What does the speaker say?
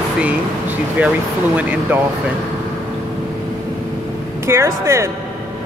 See, she's very fluent in dolphin. Kirsten.